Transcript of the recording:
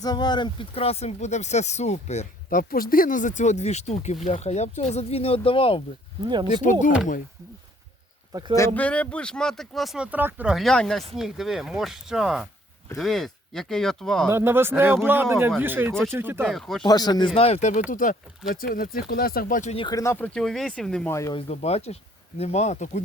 Заварим, підкрасим, буде все супер. Та пожди, ну, за цього дві штуки, бляха. Я б цього за дві не віддавав би. Ні, ну Ти слухай. подумай. Так, Ти бери, будеш мати класного трактора, глянь на сніг, диви, моща. Дивись, який отвал. Навесне обладнання вішається Регульований, хоч туди, тільки так. Паша, не хоч сюди. знаю, в тебе тут на цих колесах бачу, ні хрена противовесів немає, ось бачиш? Нема. То куди?